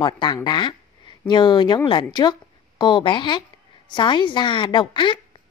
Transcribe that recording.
Một tảng đá. Như những lần trước, cô bé hét, sói già độc ác.